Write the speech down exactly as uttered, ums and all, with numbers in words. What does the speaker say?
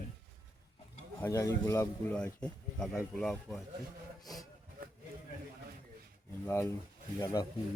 হাজারি গোলাপগুলো আছে, সাদা গোলাপও আছে, লাল গাঁদা ফুল।